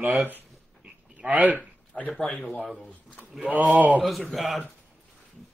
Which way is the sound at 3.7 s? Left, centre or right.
Right.